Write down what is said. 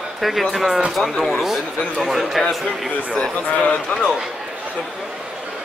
Tailgate는 전동으로 작동을 해주고 있고요.